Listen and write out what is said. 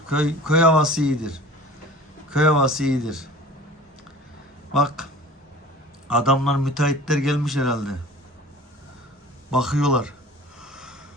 Köy havası iyidir. Köy havası iyidir. Bak. Adamlar, müteahhitler gelmiş herhalde. Bakıyorlar.